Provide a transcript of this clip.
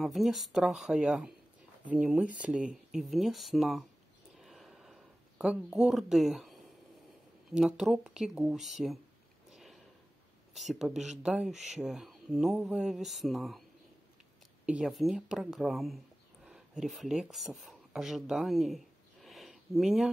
Вне страха я, вне мыслей и вне сна. Как гордые на тропке гуси, всепобеждающая новая весна. Я вне программ, рефлексов, ожиданий. Меня.